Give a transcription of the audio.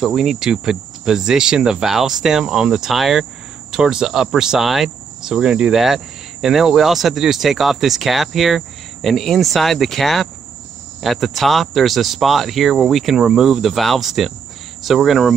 But we need to position the valve stem on the tire towards the upper side. So we're going to do that. And then what we also have to do is take off this cap here, and inside the cap at the top there's a spot here where we can remove the valve stem. So we're going to